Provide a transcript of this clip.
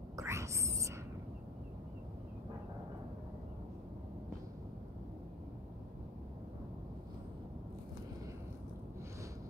Grass.